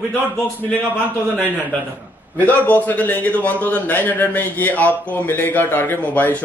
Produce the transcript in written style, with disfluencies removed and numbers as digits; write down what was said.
Without box मिलेगा 1900 dirham. Without box अगर लेंगे तो 1900 में ये आपको मिलेगा टारगेट मोबाइल।